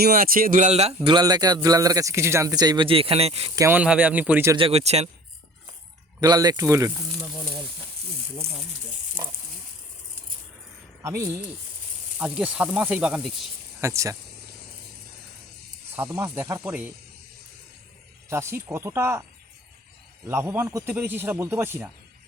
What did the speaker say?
আছে দুলালদার কাছে কিছু জানতে চাইবো যে এখানে কেমনভাবে আপনি পরিচর্যা করছেন। দুলালদা একটু বলুন। আমি আজকে 7 মাস এই বাগান দেখছি। আচ্ছা। 7 মাস দেখার পরে চাষির কতটা লাভবান করতে পেরেছি সেটা বলতে পারছি না।